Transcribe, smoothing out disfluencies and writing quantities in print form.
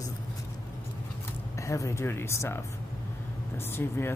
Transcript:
Heavy duty stuff. This TVS.